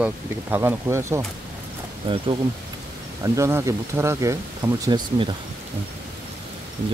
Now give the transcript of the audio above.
이렇게 박아놓고 해서 조금 안전하게 무탈하게 밤을 지냈습니다.